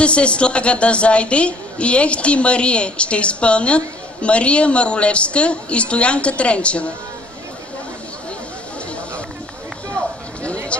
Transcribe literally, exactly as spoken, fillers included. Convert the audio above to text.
Се слага да зайде и Ехти Марие ще изпълнят Мария Марулевска и Стоянка Тренчева.